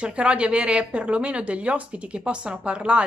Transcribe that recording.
Cercherò di avere perlomeno degli ospiti che possano parlare.